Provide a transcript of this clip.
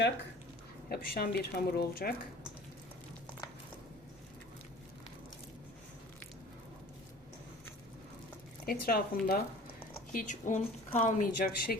Yapışan bir hamur olacak. Etrafında hiç un kalmayacak şekilde.